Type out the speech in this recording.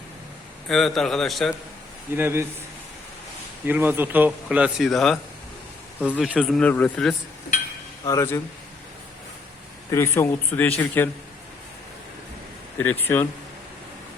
Evet arkadaşlar, yine biz Yılmaz Oto klasiği daha hızlı çözümler üretiriz. Aracın direksiyon kutusu değişirken direksiyon.